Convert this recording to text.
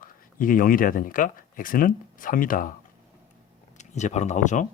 이게 0이 돼야 되니까 x는 3이다. 이제 바로 나오죠.